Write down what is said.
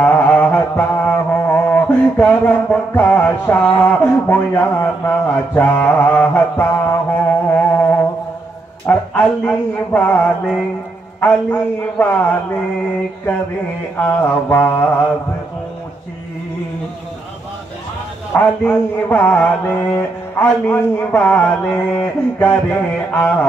चाहता हूँ, करम का शामियाना चाहता हूँ। और अली वाले करे आवाज ऊंची, अली वाले करे।